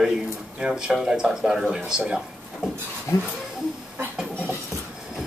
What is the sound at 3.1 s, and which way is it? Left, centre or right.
Speech, left.